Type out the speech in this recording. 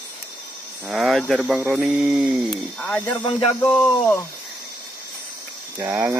Hajar Bang Roni. Hajar Bang Jago. Jangan.